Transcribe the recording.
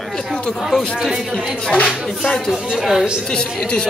Het moet ook een positieve kritiek zijn. In feite, het is.